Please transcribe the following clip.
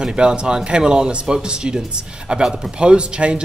Tony Ballantyne came along and spoke to students about the proposed changes.